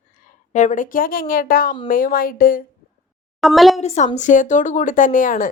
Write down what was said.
എവിടേക്കാ ഗംഗേട്ടാ അമ്മയുമായിട്ട്? കമല ഒരു സംശയത്തോടു കൂടി തന്നെയാണ്.